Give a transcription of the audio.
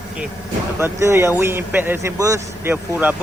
Okey. Lepas tu yang wing impact racing boost dia full rubber.